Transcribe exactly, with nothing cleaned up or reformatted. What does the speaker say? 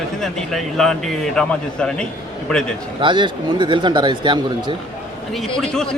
తెలిసింది. అంటే ఇట్లా ఇలాంటి డ్రామా చేస్తారని ఇప్పుడే తెలిసింది. రాజేష్కి ముందు తెలుసు అంటారా ఈ స్కామ్ గురించి? అది ఇప్పుడు చూసిన.